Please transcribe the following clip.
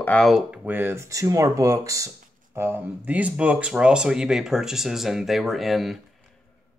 Out with two more books. These books were also eBay purchases, and they were in